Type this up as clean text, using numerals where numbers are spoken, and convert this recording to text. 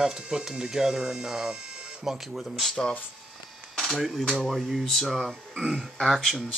Have to put them together and monkey with them and stuff. Lately though, I use Axxion